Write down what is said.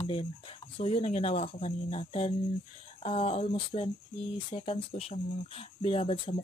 Din. So, yun ang ginawa ko kanina. 10, almost 20 seconds ko siyang binabad sa mukha.